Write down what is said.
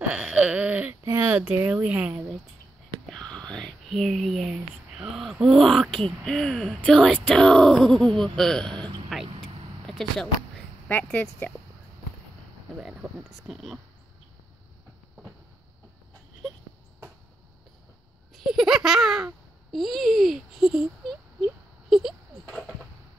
Now there we have it. Here he is, walking to his doom. Alright, back to the show. Back to the show. I better hold this camera.